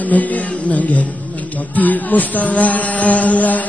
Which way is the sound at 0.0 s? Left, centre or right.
Left.